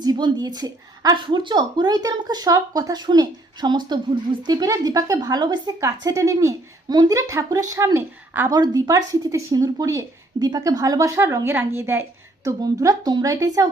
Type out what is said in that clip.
জীবন দিয়েছে। আর সূর্য পুরোহিতের মুখে সব কথা শুনে সমস্ত ভুল বুঝতে পেরে দীপাকে ভালোবেসে কাছে টেনে নিয়ে মন্দিরে ঠাকুরের সামনে আবারও দীপার স্মৃতিতে সিঁদুর পরিয়ে দীপাকে ভালোবাসার রঙে রাঙিয়ে দেয়। তো বন্ধুরা, তোমরা এটাই চাও?